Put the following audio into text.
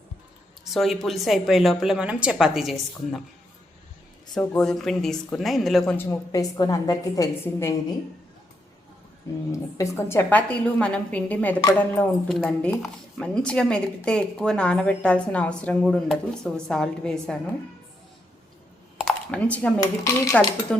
So ఈ పులుసు అయిపోయే లోపల మనం చపాతీ చేసుకుందాం. సో గోధుమ పిండి తీసుకున్నా, ఇందులో కొంచెం ఉప్పు వేసుకొని, అందరికీ తెలిసిందే ఇది. ఉప్పు వేసుకొని చపాతీలు మనం పిండి మెదపడంలో ఉంటుందండి. మంచిగా మెదిపితే ఎక్కువ నానబెట్టాల్సిన అవసరం కూడా ఉండదు. సో సాల్ట్ వేసాను. మంచిగా మెదిపి కలుపుతూ.